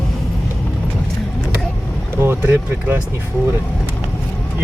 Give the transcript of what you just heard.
О, три прекрасні фури.